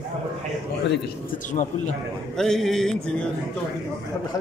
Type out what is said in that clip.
فريق الجماعة كلها. اي انت.